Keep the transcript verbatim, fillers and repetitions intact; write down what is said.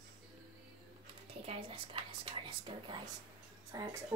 Okay guys, let's go, let's go, let's go guys. Psyonix.